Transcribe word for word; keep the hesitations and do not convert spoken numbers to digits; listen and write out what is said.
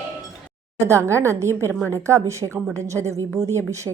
தாங்க நந்தியம் பெருமானுக்கு அபிஷேகம் முடிஞ்சது. விபூதி அபிஷேகம்.